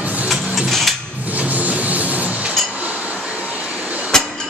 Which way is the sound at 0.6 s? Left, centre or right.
Centre.